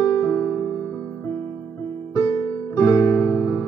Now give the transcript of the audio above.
(no speech)